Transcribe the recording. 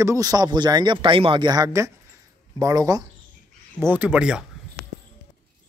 बिल्कुल साफ हो जाएंगे। अब टाइम आ गया है आगे बाड़ों का, बहुत ही बढ़िया।